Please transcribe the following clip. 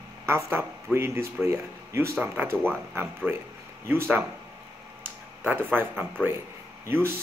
After praying this prayer, use Psalm 31 and pray. Use Psalm 35 and pray. Use